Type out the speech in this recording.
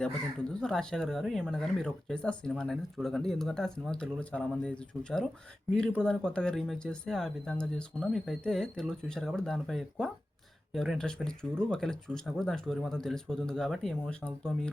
దెబ్బతింటుంది. సో రాజశేఖర్ గారు ఏమైనా కానీ మీరు ఒకటి చేస్తే ఆ సినిమాని అనేది చూడకండి. ఎందుకంటే ఆ సినిమా తెలుగులో చాలామంది అయితే చూశారు. మీరు ఇప్పుడు దాన్ని కొత్తగా రీమేక్ చేస్తే ఆ విధంగా చేసుకున్నా మీకైతే తెలుగులో చూశారు కాబట్టి దానిపై ఎక్కువ ఎవరు ఇంట్రెస్ట్ పెట్టి చూడరు. ఒకవేళ చూసినా కూడా దాని స్టోరీ మాత్రం తెలిసిపోతుంది కాబట్టి ఎమోషనల్తో మీరు.